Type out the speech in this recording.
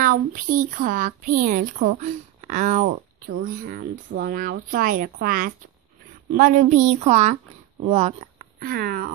Peacock parents called out to him from outside the classroom. Mother Peacock walked out.